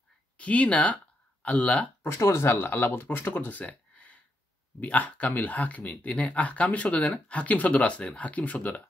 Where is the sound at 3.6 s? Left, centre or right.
Left.